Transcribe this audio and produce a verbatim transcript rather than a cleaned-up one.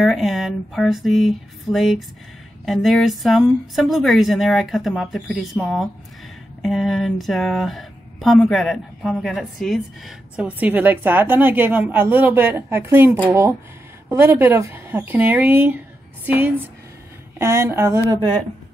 And parsley flakes, and there's some some blueberries in there. I cut them up, they're pretty small, and uh, pomegranate pomegranate seeds. So we'll see if he likes that. Then I gave him a little bit, a clean bowl, a little bit of canary seeds, and a little bit.